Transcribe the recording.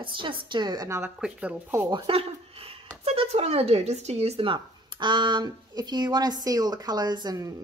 Let's just do another quick little pour. So that's what I'm going to do, just to use them up. If you want to see all the colours and